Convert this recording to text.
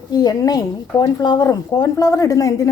ഈ എണ്ണയും കോൺഫ്ലവർ ഇടുന്ന എന്തിനാ?